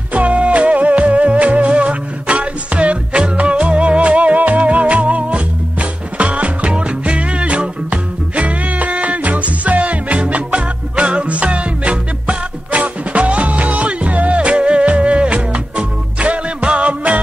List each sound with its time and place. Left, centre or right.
0.1 s music: right